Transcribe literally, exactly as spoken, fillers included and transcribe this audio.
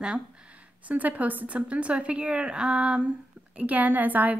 Now, since I posted something, so I figured, um, again, as I've